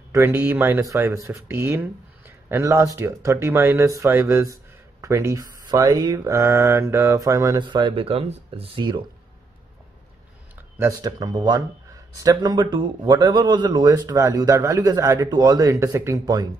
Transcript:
20 minus 5 is 15. And last year, 30 minus 5 is 25, and 5 minus 5 becomes 0. That's step number 1. Step number 2, whatever was the lowest value, that value gets added to all the intersecting points.